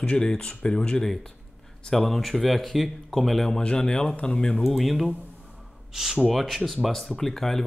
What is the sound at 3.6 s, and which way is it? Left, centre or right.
Speech, centre.